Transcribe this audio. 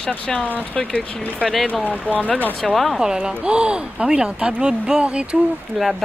Chercher un truc qu'il lui fallait pour un meuble, un tiroir. Oh là là. Oh, ah oui, il a un tableau de bord et tout. La